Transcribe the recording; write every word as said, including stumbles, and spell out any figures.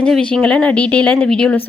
விஷயங்களை நான் டீட்டெயிலாக இந்த வீடியோவில்.